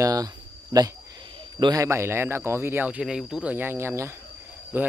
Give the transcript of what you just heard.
Đây, đôi 27 là em đã có video trên YouTube rồi nha anh em nhé. Đôi.